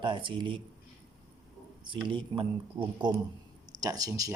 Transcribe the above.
ได้ select มันวงกลมจะเฉียงเฉียง